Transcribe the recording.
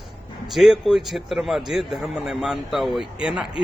જે કોઈ ક્ષેત્રમાં જે ધર્મને માનતા હોય એના.